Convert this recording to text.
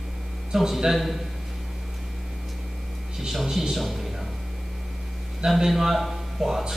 总是咱是相信上帝人，咱欲按怎活出？